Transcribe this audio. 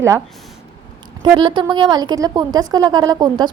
ठरलं तर मग या मालिकेतल्या कोणत्याच कलाकाराला कोणताच.